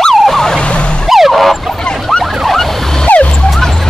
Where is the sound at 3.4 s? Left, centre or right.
Centre.